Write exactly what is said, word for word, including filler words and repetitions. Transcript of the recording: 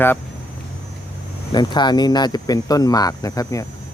ครับ ด้านข้างนี้น่าจะเป็นต้นหมากนะครับเนี่ย